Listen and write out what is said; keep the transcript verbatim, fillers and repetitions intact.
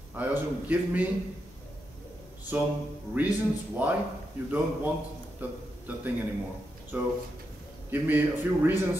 I ask him, give me some reasons why you don't want that, that thing anymore. So give me a few reasons.